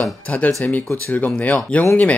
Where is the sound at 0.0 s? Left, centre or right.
Left.